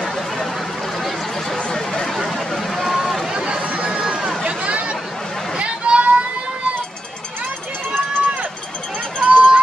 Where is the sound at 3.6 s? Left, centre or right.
Right.